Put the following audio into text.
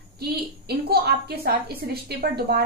कि इनको आपके साथ इस रिश्ते पर दोबारा।